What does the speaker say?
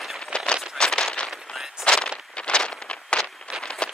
The wall is trying to let.